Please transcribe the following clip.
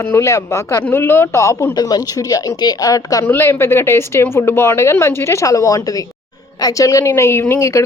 కర్నూలే అబ్బా, కర్నూలులో టాప్ ఉంటుంది మంచూరియా. ఇంకే కర్నూలులో ఏం పెద్దగా టేస్ట్ ఏం ఫుడ్ బాగుండదు, కానీ మంచూరియా చాలా బాగుంటుంది. యాక్చువల్గా నిన్న ఈవినింగ్ ఇక్కడ.